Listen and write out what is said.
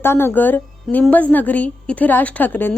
नगर, निंबज नगरी इथे राज ठाकरेंनी.